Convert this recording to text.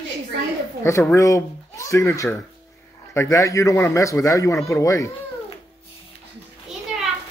She signed it for That's a real signature. Like that you don't want to mess with. That you want to put away. These are.